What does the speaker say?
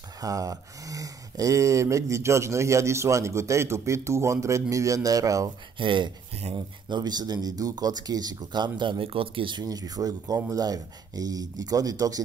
Ha. Hey, make the judge no hear this one. He go tell you to pay 200 million naira. Hey, no be so then they do court case. You go calm down, make court case finish before you go come live. He come dey talk say.